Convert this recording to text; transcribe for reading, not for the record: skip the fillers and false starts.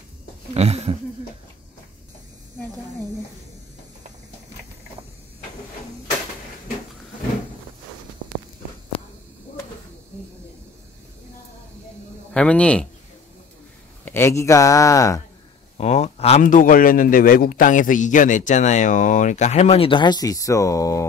Ngay chỗ này nè. 할머니, 애기가 암도 걸렸는데 외국 땅에서 이겨냈잖아요. 그러니까 할머니도 할 수 있어.